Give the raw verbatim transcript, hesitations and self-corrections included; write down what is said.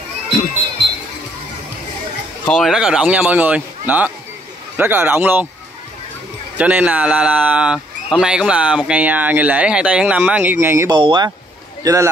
Hồ này rất là rộng nha mọi người. Đó, rất là rộng luôn. Cho nên là là, là hôm nay cũng là một ngày ngày lễ hai tây tháng năm á, nghỉ, ngày nghỉ bù á. Cho nên là.